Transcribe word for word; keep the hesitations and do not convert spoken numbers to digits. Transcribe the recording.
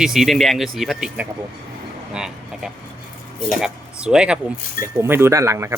ที่สีแดงๆคือสีพลาสติกนะครับผม อ่านะครับ นี่แหละครับ สวยครับผมเดี๋ยวผมให้ดูด้านหลังนะครับ